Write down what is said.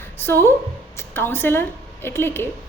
સો counsellor એટલે કે